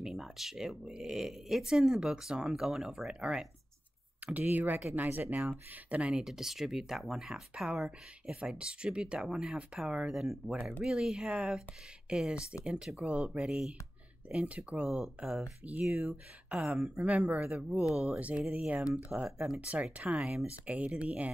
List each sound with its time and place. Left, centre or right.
0.0 s speech: centre
4.3 s speech: right
16.5 s speech: centre
17.0 s speech: centre
19.3 s speech: centre
19.7 s speech: centre
20.6 s speech: centre